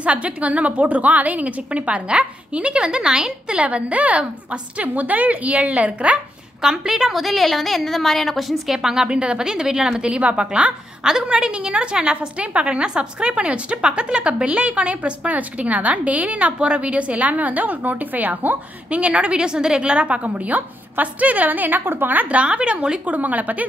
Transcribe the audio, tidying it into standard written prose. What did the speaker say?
சப்ஜெக்ட்டுக்கு வந்து நம்ம போட்டிருக்கோம், அதையும் நீங்கள் செக் பண்ணி பாருங்கள். இன்றைக்கி வந்து 9th வந்து ஃபஸ்ட்டு முதல் இயலில் இருக்கிற கம்ப்ளீட்டாக முதல் இயலில் வந்து எந்தெந்த மாதிரியான கொஷின்ஸ் கேட்பாங்க அப்படின்றத பற்றி இந்த வீடியோவில் நம்ம தெளிவாக பார்க்கலாம். அதுக்கு முன்னாடி நீங்கள் என்னோட சேனலை ஃபஸ்ட் டைம் பார்க்குறீங்கன்னா சப்ஸ்கிரைப் பண்ணி வச்சுட்டு பக்கத்தில் இருக்க பெல் ஐக்கானையும் ப்ரெஸ் பண்ணி வச்சுக்கிட்டிங்கன்னா தான் டெய்லி நான் போகிற வீடியோஸ் எல்லாமே வந்து உங்களுக்கு நோட்டிஃபை ஆகும். நீங்கள் என்னோட வீடியோஸ் வந்து ரெகுலராக பார்க்க முடியும். ஃபஸ்ட்டு இதில் வந்து என்ன கொடுப்பாங்கன்னா திராவிட மொழி குடும்பங்களை பற்றி.